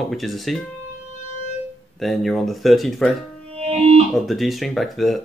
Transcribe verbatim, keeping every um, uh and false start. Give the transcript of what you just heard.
Which is a C. Then you're on the thirteenth fret of the D string, back to the